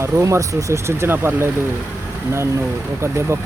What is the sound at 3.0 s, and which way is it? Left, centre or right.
Speech, right.